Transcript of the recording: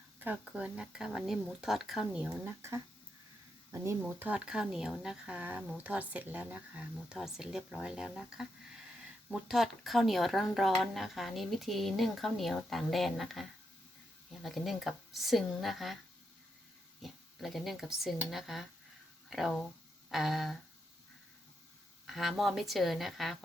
ข้าวครัวนะคะ วันนี้หมูทอดข้าวเหนียวนะคะ วันนี้หมูทอดข้าวเหนียวนะคะ หมูทอดเสร็จแล้วนะคะ หมูทอดเสร็จเรียบร้อยแล้วนะคะ หมูทอดข้าวเหนียวร้อนๆนะคะ นี่วิธีนึ่งข้าวเหนียวต่างแดนนะคะ เนี่ยเราจะนึ่งกับซึงนะคะ เนี่ยเราจะนึ่งกับซึงนะคะ เรา หาหม้อไม่เจอนะคะ